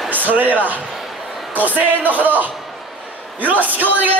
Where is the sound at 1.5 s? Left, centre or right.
Right.